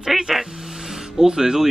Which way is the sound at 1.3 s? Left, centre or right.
Centre.